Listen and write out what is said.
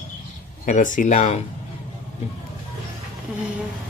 रसीला आम।